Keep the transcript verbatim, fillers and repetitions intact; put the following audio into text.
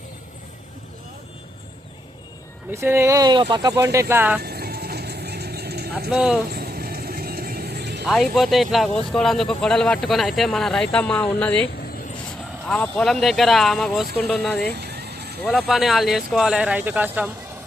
Machine ఇగో పక్క పొంటి ఇట్లా అట్లు ఆగిపోతే ఇట్లా కోసుకోవడానికి కొడలు పట్టుకొని అయితే మన రైతమ్మ ఉన్నది. ఆమె పొలం దగ్గర ఆమె కోసుకుంటున్నది. పూల పని వాళ్ళు చేసుకోవాలి, రైతు కష్టం.